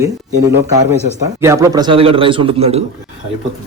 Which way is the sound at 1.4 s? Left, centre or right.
Centre.